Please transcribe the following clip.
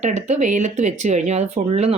എടുത്ത് വെയിലത്ത് വെച്ച് കഴിഞ്ഞു. അത് ഫുള്ള്.